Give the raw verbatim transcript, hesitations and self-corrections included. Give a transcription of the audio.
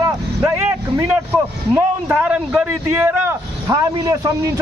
र एक मिनटको मौन धारण गरिदिएर हामीले सम्झिन्छौँ।